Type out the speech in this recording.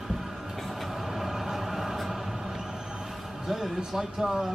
It's like.